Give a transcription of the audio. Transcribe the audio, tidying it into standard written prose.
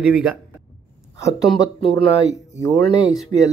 ಈಗ 1907ನೇ ಇಸ್ವಿಯಲ್ಲಿ.